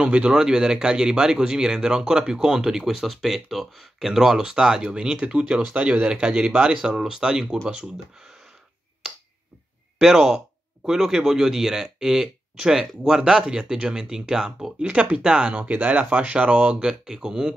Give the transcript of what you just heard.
Non vedo l'ora di vedere Cagliari-Bari, così mi renderò ancora più conto di questo aspetto, che andrò allo stadio. Venite tutti allo stadio a vedere Cagliari-Bari, sarò allo stadio in curva sud. Però quello che voglio dire è, cioè, guardate gli atteggiamenti in campo. Il capitano che dà la fascia a Rog, che comunque